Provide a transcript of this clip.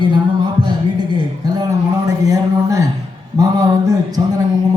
நம்ம மாப்பிள்ளை வீட்டுக்கு கல்யாணம் மணவடைக்கு ஏறணுன்னு மாமா வந்து சந்தன குங்குமம்.